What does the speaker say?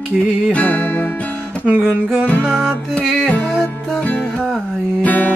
की हवा गुनगुनाती है तन्हाइयाँ।